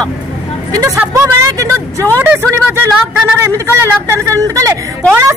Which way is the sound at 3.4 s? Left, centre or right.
Right.